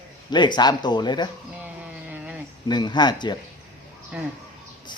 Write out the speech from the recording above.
เลขสามตัวเลยนะ แม่น 157 อืม